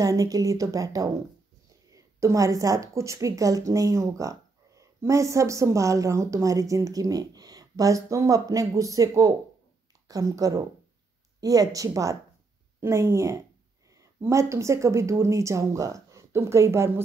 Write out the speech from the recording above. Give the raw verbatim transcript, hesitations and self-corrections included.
जाने के लिए तो बैठा हूँ। तुम्हारे साथ कुछ भी गलत नहीं होगा, मैं सब संभाल रहा हूँ तुम्हारी ज़िंदगी में। बस तुम अपने गुस्से को कम करो, ये अच्छी बात नहीं है। मैं तुमसे कभी दूर नहीं जाऊँगा। तुम कई बार मुझ।